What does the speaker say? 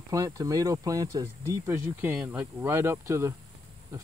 Plant tomato plants as deep as you can, like right up to the